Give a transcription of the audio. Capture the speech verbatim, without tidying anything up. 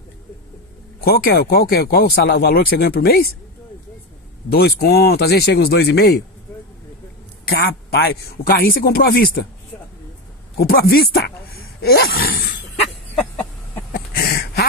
Qual que é, qual que é, qual o salário, o valor que você ganha por mês? Dois contos, às vezes chega uns dois e meio. Capaz. O carrinho você comprou à vista. Comprou à vista?